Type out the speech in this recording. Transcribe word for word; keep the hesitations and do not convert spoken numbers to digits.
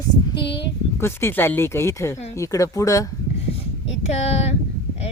कुस्ती. कुस्ती चालली का इथं? इकडं पुढं? इथं.